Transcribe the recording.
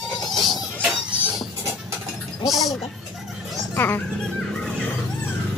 Ano ka lang yun, te? Oo.